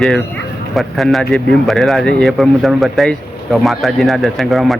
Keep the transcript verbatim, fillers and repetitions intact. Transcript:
જે પથ્થરના જે બીમ ભરેલા છે એ પણ હું તમને બતાવીશ. તો માતાજીના દર્શન કરવા માટે.